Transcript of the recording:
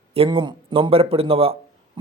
എങ്ങും നൊമ്പരപ്പെടുന്നവ.